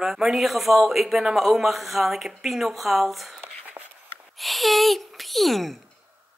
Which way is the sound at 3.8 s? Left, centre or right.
Right.